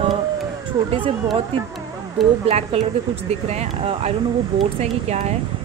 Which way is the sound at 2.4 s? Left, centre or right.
Centre.